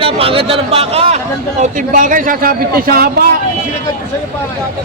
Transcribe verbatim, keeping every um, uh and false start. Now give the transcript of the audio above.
Napakaganda ng baka. O timbagay, sasabit niya sa haba.